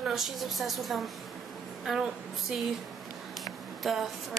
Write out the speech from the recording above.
No, she's obsessed with them. I don't see the threat.